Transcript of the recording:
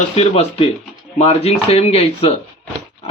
व्यवस्थित बसते. Margin same घ्यायचं.